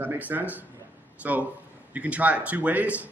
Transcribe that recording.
That make sense? Yeah. So you can try it two ways.